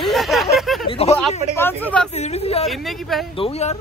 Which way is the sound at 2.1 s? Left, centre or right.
Left.